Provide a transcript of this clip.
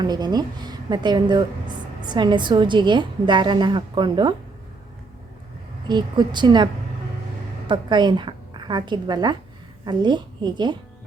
ಮತ್ತು ಒಂದು ಸಣ್ಣ ಸೂಜಿಗೆ ದಾರನ ಹಾಕ್ಕೊಂಡು ಈ ಕುಚ್ಚಿನ ಪಕ್ಕ ಏನು ಹಾಕಿದ್ವಲ್ಲ ಅಲ್ಲಿ ಹೀಗೆ.